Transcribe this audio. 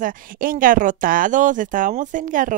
Sea, engarrotados, estábamos engarrotados.